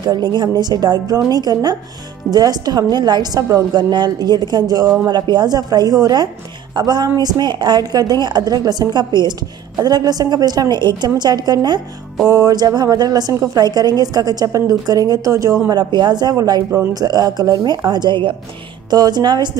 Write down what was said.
कर लेंगे। हमने इसे डार्क ब्राउन नहीं करना, जस्ट हमने लाइट सा ब्राउन करना है। ये देखें जो हमारा प्याज है फ्राई हो रहा है। अब हम इसमें ऐड कर देंगे अदरक लहसुन का पेस्ट। अदरक लहसुन का पेस्ट हमने 1 चम्मच ऐड करना है और जब हम अदरक लहसुन को फ्राई करेंगे, इसका कच्चापन दूर करेंगे तो जो हमारा प्याज है वो light brown colour में आ जाएगा। तो जनाब इस